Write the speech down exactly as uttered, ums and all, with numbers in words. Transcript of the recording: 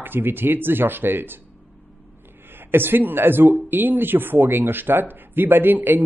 Aktivität sicherstellt. Es finden also ähnliche Vorgänge statt wie bei den